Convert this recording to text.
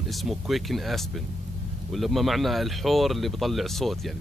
اسمه Quaking Aspen، ولما معنى الحور اللي بيطلع صوت يعني.